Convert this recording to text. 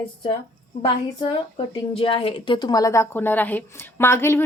बाहीचं cutting जे आहे ते तुम्हाला दाखवणार आहे. मागील.